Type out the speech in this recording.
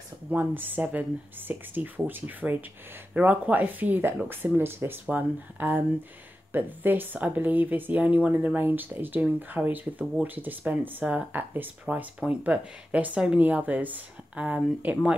17 6040 fridge. There are quite a few that look similar to this one, but this, I believe, is the only one in the range that is doing curries with the water dispenser at this price point. But there's so many others. It might